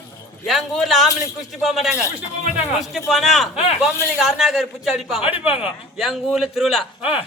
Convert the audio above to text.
எங்க ஊர்ல ஆம்பளைங்க குடிச்சிட்டு போக மாட்டாங்க. குடிச்சிட்டு போக மாட்டாங்க. குடிச்சிட்டு போனா பொம்பளைங்க அருணாகர் புடிச்சு அடிப்பாங்க. அடிப்பாங்க. எங்க ஊர்ல திருவிழா.